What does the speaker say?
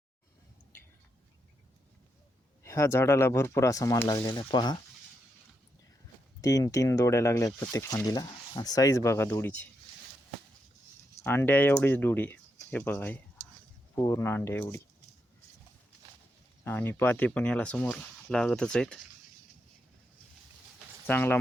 ह्या झाडाला भरपूर असा माल लागलेला आहे. पहा, तीन तीन दोड्या लागल्या आहेत प्रत्येक फांदीला. आणि साईज बघा दोडीची, अंड्या एवढीच दोडी. हे बघा, हे पूर्ण अंड्या एवढी. आणि पाते पण याला समोर लागतच आहेत. चांगला.